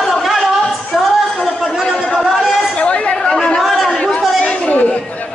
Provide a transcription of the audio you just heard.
Los Gallops, todos con los pañuelos de colores, en honor al gusto de Ingrid.